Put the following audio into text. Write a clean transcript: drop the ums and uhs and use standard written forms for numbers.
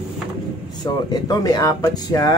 So, ito may apat siya.